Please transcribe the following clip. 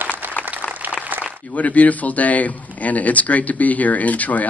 What a beautiful day, and it's great to be here in Troy,